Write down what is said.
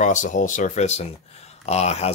Across the whole surface and has